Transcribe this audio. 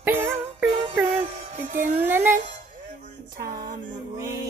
Time.